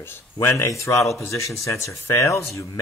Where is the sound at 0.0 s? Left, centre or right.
Left.